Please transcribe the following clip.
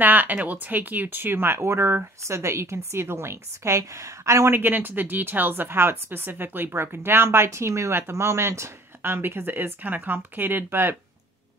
That, and it will take you to my order so that you can see the links, okay? I don't want to get into the details of how it's specifically broken down by Temu at the moment, because it is kind of complicated, but